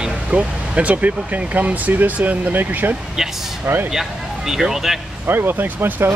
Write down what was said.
Cool. And so people can come see this in the Maker Shed? Yes. All right. Yeah. Be here all day. All right. Well, thanks a bunch, Tyler.